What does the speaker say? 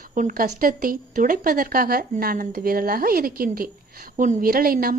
உன் கஷ்டத்தை துடைப்பதற்காக நான் அந்த விரலாக இருக்கின்றேன். உன் விரலை.